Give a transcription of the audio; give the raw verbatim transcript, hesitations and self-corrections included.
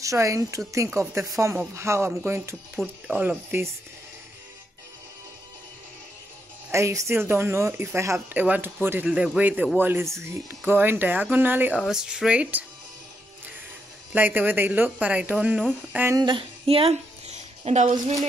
Trying to think of the form of how I'm going to put all of this. I still don't know if I have I want to put it the way the wall is going diagonally or straight, like the way they look, but I don't know. And yeah, and I was really